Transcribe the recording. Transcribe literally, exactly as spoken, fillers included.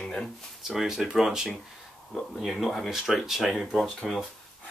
Then, so when we say branching, you know, not having a straight chain, having branches coming off.